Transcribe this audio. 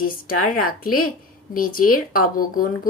Register রাখলে নিজের অবগুণ।